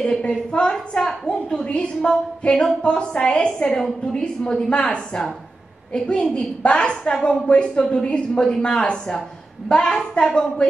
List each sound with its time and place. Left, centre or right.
0.0 s a woman's voice: centre
5.9 s a woman's voice: centre